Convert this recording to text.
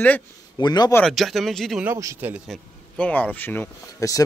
والنوبه رجعته من جديد والنوبه شتلتهن، فما اعرف شنو السبب.